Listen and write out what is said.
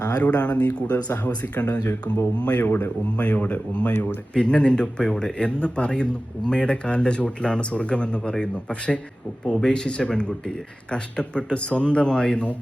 ആരോടാണ് നീ കൂടുതൽ സഹവസിക്കേണ്ടതെന്ന് ചോദിക്കുമ്പോൾ ഉമ്മയോട്, ഉമ്മയോട്, ഉമ്മയോട്, പിന്നെ നിന്റെ ഉപ്പയോട് എന്ന് പറയുന്നു. ഉമ്മയുടെ കാലിന്റെ ചുവട്ടിലാണ് സ്വർഗമെന്ന് പറയുന്നു. പക്ഷേ ഉപ്പ ഉപേക്ഷിച്ച പെൺകുട്ടിയെ കഷ്ടപ്പെട്ട് സ്വന്തമായി